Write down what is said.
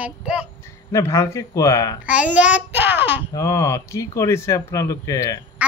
নে ভালকে কোৱা। অ, কি কৰিছে আপোনালোকে?